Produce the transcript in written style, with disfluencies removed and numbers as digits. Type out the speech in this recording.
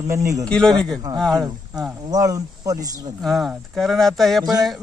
निघेल. किलो निघेल. हा, हळद. हा. वाळून पॉलिश झाली. हा, कारण आता हे पण.